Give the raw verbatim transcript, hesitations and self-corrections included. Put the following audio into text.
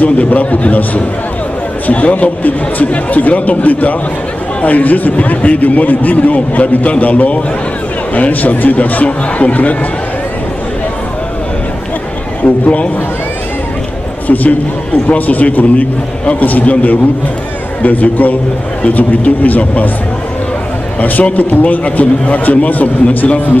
Des braves populations. Ce grand homme, ce, ce grand homme d'État a érigé ce petit pays de moins de dix millions d'habitants d'alors à un chantier d'action concrète au plan socio, au plan socio-économique en construisant des routes, des écoles, des hôpitaux et j'en passe. Action que prolonge actuellement son Excellence.